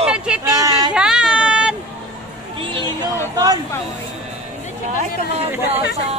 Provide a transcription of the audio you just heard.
GTV dyan! Ay, kamagwapa.